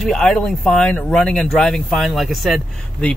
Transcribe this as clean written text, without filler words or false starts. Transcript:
To be idling fine, running and driving fine. Like I said, the